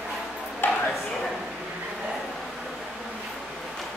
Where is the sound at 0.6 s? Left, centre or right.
Left.